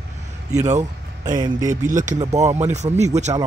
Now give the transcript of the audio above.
You know, and they'd be looking to borrow money from me, which I don't.